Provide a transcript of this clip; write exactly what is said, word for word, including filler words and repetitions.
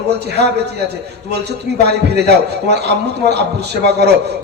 বলছে হ্যাঁ বেঁচে আছে। তো বলছে তুমি বাড়ি ফিরে যাও, তোমার আম্মু তোমার আব্বুর সেবা করো।